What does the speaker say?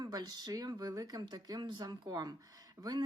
Большим, великим таким замком. Ви не